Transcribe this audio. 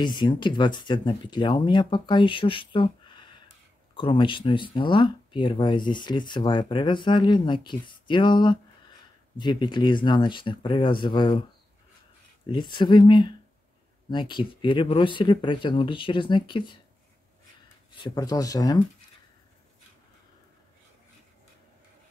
Резинки 21 петля у меня пока еще что. Кромочную сняла. Первая здесь лицевая провязали, накид сделала. 2 петли изнаночных провязываю лицевыми. Накид перебросили, протянули через накид. Все, продолжаем.